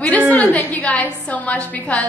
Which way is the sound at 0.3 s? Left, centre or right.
Centre.